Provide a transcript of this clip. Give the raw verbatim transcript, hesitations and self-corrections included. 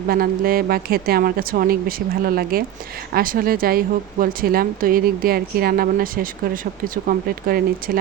বানালে বা খেতে আমার কাছে অনেক বেশি ভালো লাগে। আসলে যাই হোক বলছিলাম, তো এদিক দিয়ে আর কি রান্নাবান্না শেষ করে সব কিছু কমপ্লিট করে নিচ্ছিলাম।